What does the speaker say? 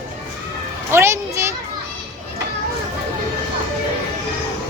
오렌지.